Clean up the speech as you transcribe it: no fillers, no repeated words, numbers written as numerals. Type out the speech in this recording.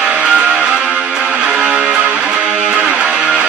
(no speech)